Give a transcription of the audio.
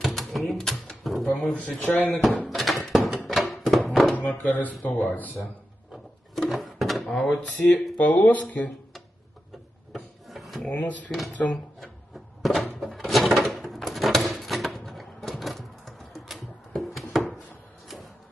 І, помивши чайник, можна користуватися. А оці полоски у нас фільтром.